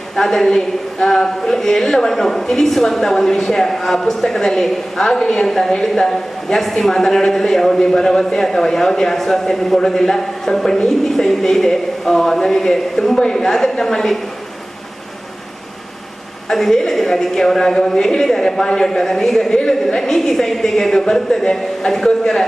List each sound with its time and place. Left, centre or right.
0.2 s a woman's voice: centre
16.5 s a woman's voice: centre
19.5 s a woman's voice: centre
20.1 s a woman's voice: centre